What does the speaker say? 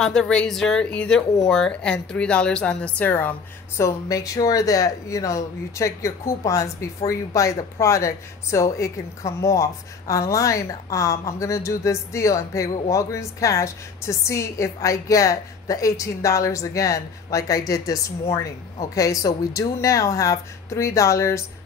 On the razor, either or, and $3 on the serum. So make sure that you know you check your coupons before you buy the product so it can come off. Online, I'm gonna do this deal and pay with Walgreens cash to see if I get the $18 again like I did this morning. Okay, so we do now have $3.